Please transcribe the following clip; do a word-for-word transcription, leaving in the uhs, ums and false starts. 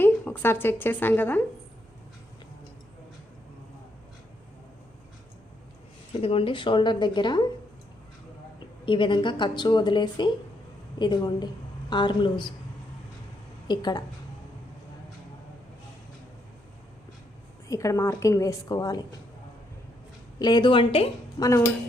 ఒకసారి చెక్ చేసాం కదా. ఇదిగోండి షోల్డర్ దగ్గర ఈ విధంగా ఖర్చు వదిలేసి ఇదిగోండి ఆర్మ్ లూజ్ ఇక్కడ ఇక్కడ మార్కింగ్ వేసుకోవాలి. లేదు అంటే మనం.